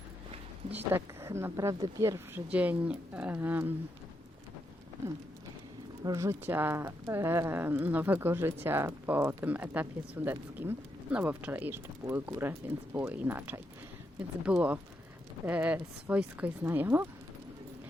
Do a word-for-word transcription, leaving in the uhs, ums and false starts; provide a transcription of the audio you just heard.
Dziś tak naprawdę pierwszy dzień em, życia, em, nowego życia po tym etapie sudeckim. No bo wczoraj jeszcze były góry, więc było inaczej. Więc było e, swojsko i znajomo.